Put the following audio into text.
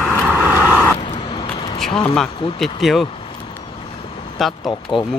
Cha mà cú tiệt tiêu ta tỏ cổ.